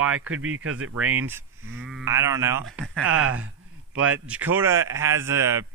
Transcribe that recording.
Could be because it rained. I don't know. But Jiccoda has a